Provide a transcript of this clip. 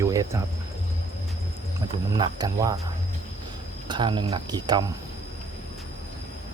US นะครับ มาดูน้ำหนักกันว่า ข้างหนึ่งหนักกี่กรัม